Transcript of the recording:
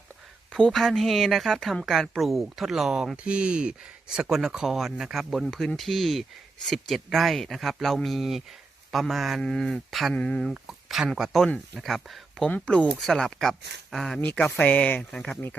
ภูพานเฮนะครับทำการปลูกทดลองที่สกลนครนะครับ บนพื้นที่ 17 ไร่นะครับ เรามีประมาณพันกว่าต้นนะครับ ผมปลูกสลับกับ มีกาแฟนะครับมี